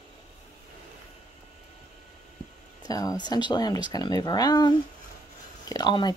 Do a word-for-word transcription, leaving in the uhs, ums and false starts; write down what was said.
So essentially I'm just gonna move around, get all my